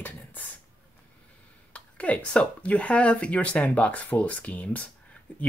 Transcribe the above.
Maintenance. Okay, so you have your sandbox full of schemes.